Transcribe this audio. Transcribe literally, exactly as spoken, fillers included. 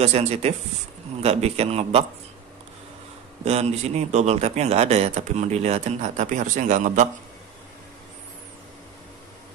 Sensitif, nggak bikin ngebug. Dan di sini double tapnya nggak ada ya, tapi mau dilihatin, tapi harusnya nggak ngebug.